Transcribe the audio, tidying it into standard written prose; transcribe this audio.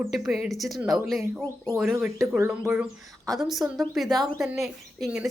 കുട്ടി പേടിച്ചിട്ടുണ്ടാവൂലേ? ഓ, ഓരോ വെട്ട് കൊള്ളുമ്പോഴും അതും സ്വന്തം പിതാവ് തന്നെ ഇങ്ങനെ.